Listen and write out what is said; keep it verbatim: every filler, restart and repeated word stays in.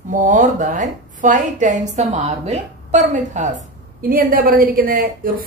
More than five times the marble Parmit has. ഇനി എന്താ പറഞ്ഞിരിക്കുന്നത്?